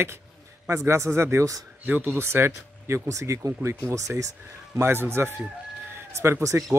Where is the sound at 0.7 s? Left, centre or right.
Right.